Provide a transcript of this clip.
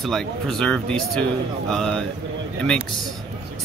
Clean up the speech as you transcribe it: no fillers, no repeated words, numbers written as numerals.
To like preserve these two, it makes